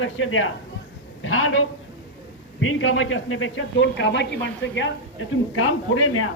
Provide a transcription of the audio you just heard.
लक्ष द्या. 10 लोक बिनकामाचे असण्यापेक्षा दोन कामाची माणसं घ्या, त्यातून काम पुढे न्या.